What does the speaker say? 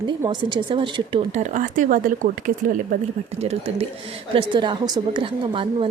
మోసం చేసే వారి చుట్టూ ఉంటారు. ఆస్తి వివాదాలు, కోర్టు కేసుల వల్ల ఇబ్బందులు పడటం జరుగుతుంది. ప్రస్తుతం రాహు శుభగ్రహంగా మారడం వల్ల.